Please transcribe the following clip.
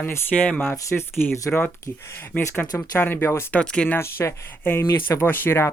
Siema, wszystkich zwrotki, mieszkańcom Czarnej Białostockiej, nasze miejscowości rap.